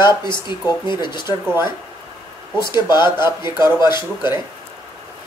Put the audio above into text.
आप इसकी company register करवाएं, उसके बाद आप ये कारोबार शुरू करें।